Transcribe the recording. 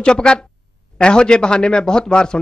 چپ کر۔ ایہو جیہے بہانے میں بہت وار سن۔